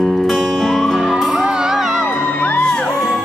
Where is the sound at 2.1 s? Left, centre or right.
Left.